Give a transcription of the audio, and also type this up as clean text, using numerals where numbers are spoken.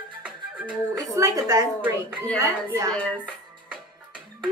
Ooh, it's like a dance break. Yes, yeah. Yes.